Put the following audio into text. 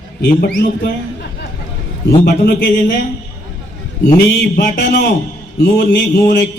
ఏం బటన్ నొక్కుతావా? నువ్వు బటన్ నొక్కేది ఏందే? నీ బటను నువ్వు నొక్కి.